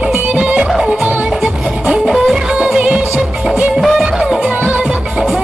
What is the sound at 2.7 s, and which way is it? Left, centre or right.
Music, right.